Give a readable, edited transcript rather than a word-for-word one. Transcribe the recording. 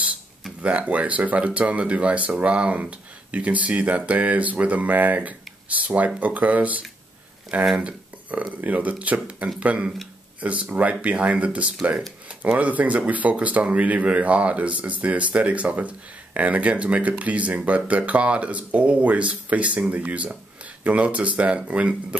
That way. So if I had to turn the device around, you can see that there's where the MagSwipe occurs, and you know, the chip and pin is right behind the display. And one of the things that we focused on really very hard is the aesthetics of it, and again to make it pleasing, but the card is always facing the user. You'll notice that when the